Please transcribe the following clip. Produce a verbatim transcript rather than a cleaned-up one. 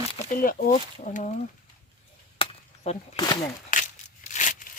ก็จะเลือกโอ้เอาเนาะ ฟันผิดหมอง